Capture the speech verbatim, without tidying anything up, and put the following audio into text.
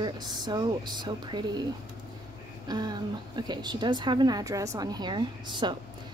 So, so pretty. Um, okay, she does have an address on here. So